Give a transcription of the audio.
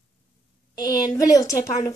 And videotape on the